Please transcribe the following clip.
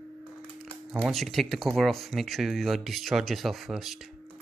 Now once you take the cover off, make sure you discharge yourself first.